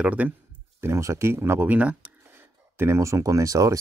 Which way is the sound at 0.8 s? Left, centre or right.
Right.